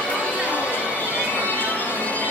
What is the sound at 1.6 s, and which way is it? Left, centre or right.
Music, left.